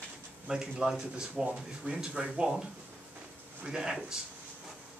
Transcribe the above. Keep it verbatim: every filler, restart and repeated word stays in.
Making light of this one, if we integrate one, we get x.